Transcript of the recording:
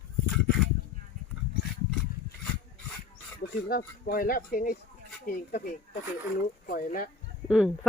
เมื่อคืนก็ปล่อยแล้วเพลงไอ้เพลงก็เพลงไอ้นุปล่อยแล้ว อืม